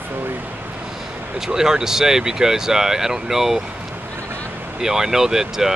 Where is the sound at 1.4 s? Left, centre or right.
Centre.